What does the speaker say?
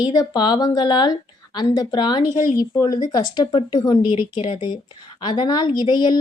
செய்த பாவங்களால் அந்த பிராணிகள் இப்பொழுது கஷ்டப்பட்டு கொண்டிருக்கிறது. அதனால் இதையெல்லாம்.